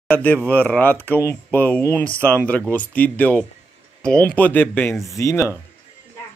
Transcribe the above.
Adevărat că un păun s-a îndrăgostit de o pompă de benzină? Da.